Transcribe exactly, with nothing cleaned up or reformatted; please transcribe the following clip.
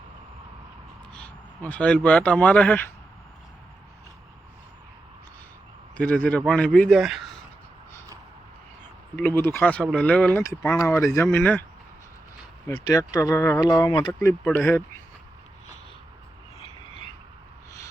સાહિલભાઈ આટા મારે છે, ધીરે ધીરે પાણી પી જાય. એટલું બધું ખાસ આપણે લેવલ નથી, પાણાવાળી જમીન હે, એટલે ટ્રેક્ટર હલાવવામાં તકલીફ પડે છે.